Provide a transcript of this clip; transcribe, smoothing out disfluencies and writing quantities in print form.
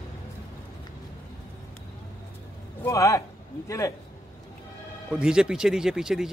वो है नीचे ले। वो दीजिए, पीछे दीजिए, पीछे दीजिए।